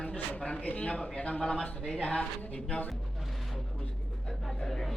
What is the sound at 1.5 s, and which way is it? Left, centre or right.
Speech, left.